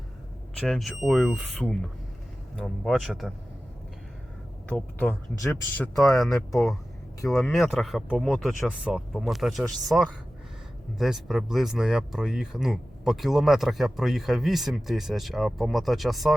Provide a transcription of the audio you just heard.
Change oil soon. Вон, бачите? Тобто джип считає не по кілометрах, а по моточасах. По моточасах десь приблизно я проїхав. Ну, по кілометрах я проїхав 8 тисяч, а по моточасах.